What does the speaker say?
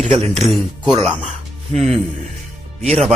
என்று கூறலாமா? வீர.